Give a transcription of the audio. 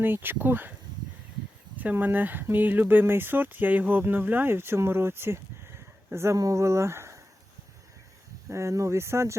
Ничку. Це в мене мій любимий сорт, я його обновляю в цьому році. Замовила нові саджанці.